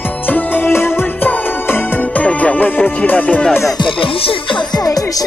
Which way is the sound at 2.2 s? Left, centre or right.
Left.